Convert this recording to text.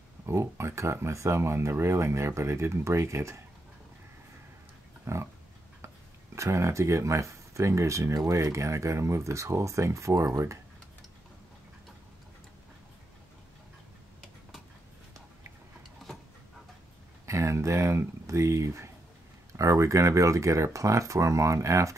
Oh, I caught my thumb on the railing there, but I didn't break it. Now, try not to get my fingers in your way again. I got to move this whole thing forward. And then are we going to be able to get our platform on after?